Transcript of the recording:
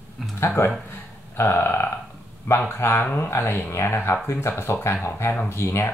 ถ้าเกิด บางครั้งอะไรอย่างเงี้ยนะครับขึ้นกับประสบการณ์ของแพทย์บางทีเนี่ย